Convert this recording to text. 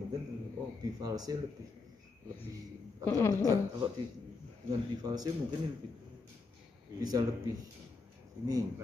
Mungkin oh bifalse lebih agak dekat. Kalau dengan bifalse mungkin lebih bisa lebih ini.